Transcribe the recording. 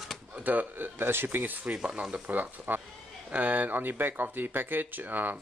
The shipping is free, but not the product. And on the back of the package,